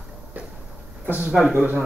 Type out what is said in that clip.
Θα σας βγάλει κιόλας ένα.